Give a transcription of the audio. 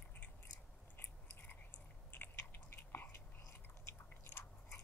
(no speech)